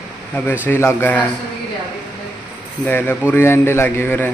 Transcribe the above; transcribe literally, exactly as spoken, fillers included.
अब ऐसे ही लग गया है, देख ले पूरी एंड लगी फिर।